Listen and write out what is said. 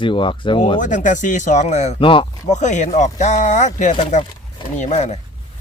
สิออกสงวด โอ้ยตั้งแต่42น่ะ เนาะ บ่เคยเห็นออกจ้าเทื่อตั้งแต่นี่มาน่ะ